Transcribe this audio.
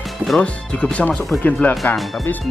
Terus juga bisa masuk bagian belakang, tapi